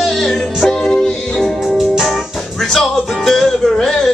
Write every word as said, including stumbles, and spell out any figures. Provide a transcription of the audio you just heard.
Ending. Resolve the never.